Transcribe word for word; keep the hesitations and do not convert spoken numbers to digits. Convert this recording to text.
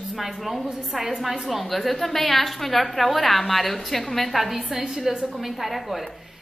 Mais longos e saias mais longas. Eu também acho melhor pra orar, Mara. Eu tinha comentado isso antes de ler o seu comentário agora.